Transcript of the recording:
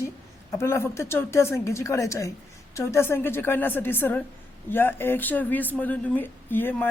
आपल्याला फक्त चौथ्या संख्येची काढायची आहे. चौथ्या संख्येची काढण्यासाठी सरळ या 120मधून तुम्ही ए.